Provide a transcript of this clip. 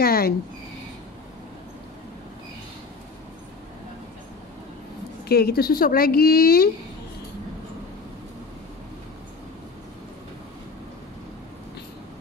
Okey, kita susup lagi.